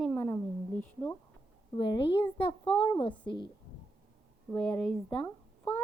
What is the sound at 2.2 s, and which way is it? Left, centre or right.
A child's voice, centre.